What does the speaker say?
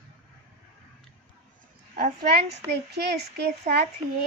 और फ्रेंड्स देखिए इसके साथ ये।